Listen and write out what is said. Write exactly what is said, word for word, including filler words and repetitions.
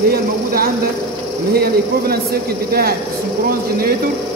اللي هي الموجودة عندك، اللي هي ال equivalent circuit بتاع ال synchronous generator.